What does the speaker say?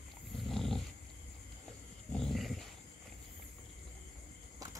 (no speech)